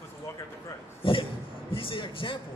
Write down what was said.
Supposed to walk after Christ. Yeah, he's the example.